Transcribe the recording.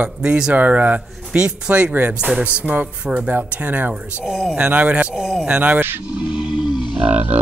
These are beef plate ribs that are smoked for about 10 hours. And I would have, and I would.